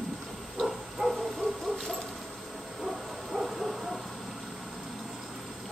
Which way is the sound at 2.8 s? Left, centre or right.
Centre.